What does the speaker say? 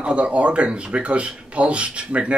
Other organs, because pulsed magnetic